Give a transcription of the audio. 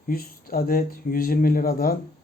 100 adet 120 liradan.